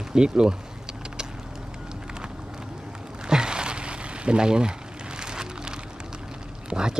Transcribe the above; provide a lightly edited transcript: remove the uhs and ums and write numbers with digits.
Biết luôn. Bên đây nữa nè. Quá trời.